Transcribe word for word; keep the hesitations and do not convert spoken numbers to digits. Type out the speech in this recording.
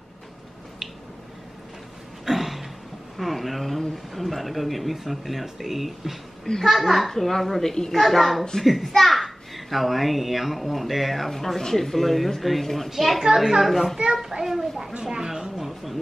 I don't know. I'm, I'm about to go get me something else to eat. Coco. Me too. I'd rather eat McDonald's. Stop. Oh, I ain't. I don't want that. I want Or Chick-fil-A. Let's go. I ain't want Yeah, Chick-fil-A. Coco's still playing with that trash. I don't know. I want something.